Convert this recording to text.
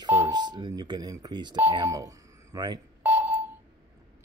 First, and then you can increase the ammo, right?